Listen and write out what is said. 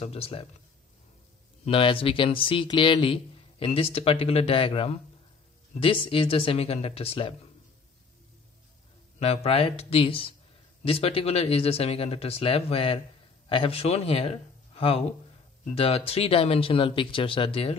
Of the slab. Now as we can see clearly in this particular diagram, this is the semiconductor slab. Now prior to this, this particular is the semiconductor slab where I have shown here how the three-dimensional pictures are there.